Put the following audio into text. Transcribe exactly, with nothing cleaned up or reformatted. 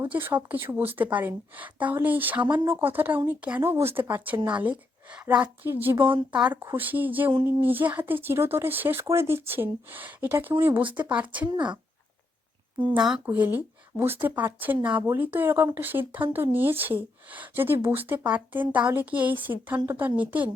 যে সব কিছু বুঝতে পারেন, তাহলে এই সামান্য কথাটা উনি কেন বুঝতে পারছেন না আলেখ? রাত্রির জীবন, তার খুশি যে উনি নিজে হাতে চিরতরে শেষ করে দিচ্ছেন, এটা কি উনি বুঝতে পারছেন না? না কুহেলি, বুঝতে পারছেন না বলেই তো এরকম একটা সিদ্ধান্ত নিয়েছে। যদি বুঝতে পারতেন তাহলে কি এই সিদ্ধান্তটা নিতেন?